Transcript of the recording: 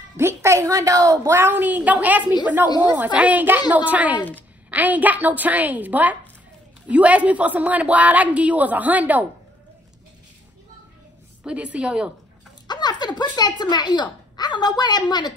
Big fat hundo, boy. I don't even, don't ask me for no ones. I ain't got no change. I ain't got no change, boy. You ask me for some money, boy, all I can give you is a hundo. Put this to your ear. I'm not finna put that to my ear. I don't know where that money